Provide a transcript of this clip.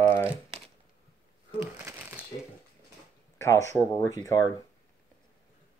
Whew, shaking. Kyle Schwarber rookie card.